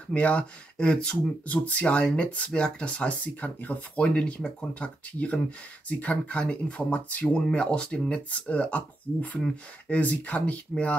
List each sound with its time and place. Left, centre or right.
0.1 s speech: left